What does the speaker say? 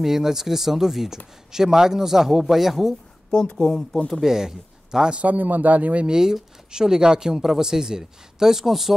E-mail na descrição do vídeo, gmagnus@yahoo.com.br, tá? É só me mandar ali um e-mail. Deixa eu ligar aqui um para vocês verem. Então esse console